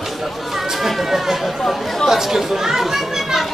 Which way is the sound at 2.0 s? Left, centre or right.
Centre.